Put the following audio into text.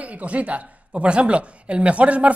Y cositas. Pues por ejemplo, el mejor smartphone.